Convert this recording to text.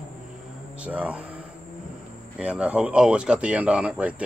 So, and oh, it's got the end on it right there.